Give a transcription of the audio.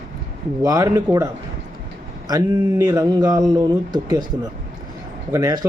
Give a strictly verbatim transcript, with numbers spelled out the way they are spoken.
వారిని కూడా అన్ని రంగాల్లోనూ తొక్కేస్తున్నారు. ఒక నేషనల్.